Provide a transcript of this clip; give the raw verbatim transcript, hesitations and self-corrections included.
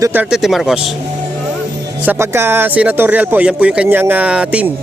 Duterte, Team Marcos. Sa pagka-senatorial po, yan po yung kanyang ah, team.